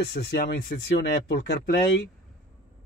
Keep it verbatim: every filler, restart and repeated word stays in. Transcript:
Siamo in sezione Apple CarPlay.